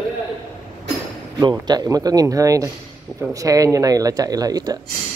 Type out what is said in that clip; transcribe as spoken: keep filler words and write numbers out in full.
Đồ chạy mới có nghìn hai đây. Trong xe như này là chạy là ít á.